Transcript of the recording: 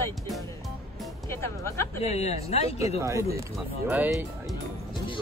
いって言われる。いや、多分分かってない。いやいや、ないけど来る。はい。